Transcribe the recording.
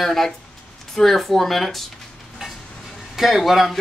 In like 3 or 4 minutes. Okay, what I'm